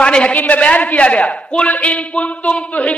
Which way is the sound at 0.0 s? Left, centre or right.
Left.